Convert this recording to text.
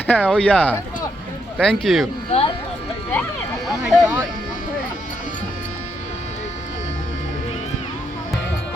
Oh yeah. Thank you.